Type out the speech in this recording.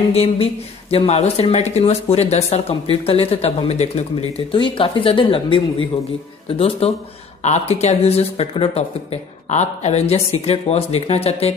End game भी जब Marvel cinematic universe पूरे 10 साल कंप्लीट कर लेते तब हमें देखने को मिली थी। तो ये काफी ज्यादा लंबी मूवी होगी। तो दोस्तों आपके क्या व्यूज है इस पर्टिकुलर टॉपिक पे? आप एवेंजर्स सीक्रेट वॉर्स देखना चाहते हैं?